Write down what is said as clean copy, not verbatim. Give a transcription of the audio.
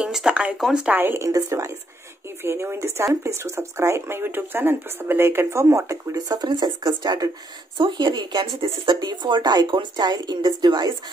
Change the icon style in this device. If you are new in this channel, please do subscribe my YouTube channel and press the bell icon for more tech videos. So friends, let's get started. So here you can see this is the default icon style in this device.